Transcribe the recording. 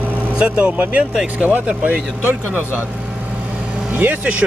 С этого момента экскаватор поедет только назад. Есть еще